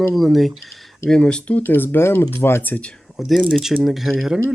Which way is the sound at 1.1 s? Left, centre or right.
Centre.